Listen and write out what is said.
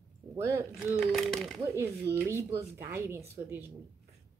What is Libra's guidance for this week?